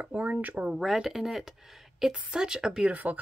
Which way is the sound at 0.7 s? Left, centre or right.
Centre.